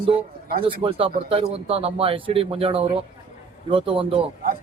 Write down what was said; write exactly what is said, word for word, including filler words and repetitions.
ಒಂದು ಕಾಣಿಸ್ಕೊಳ್ತಾ ಬರ್ತಾ ಇರುವಂತ ನಮ್ಮ ಎಚ್ ಡಿ ಮಂಜಣ್ಣವರು ಇವತ್ತು ಒಂದು.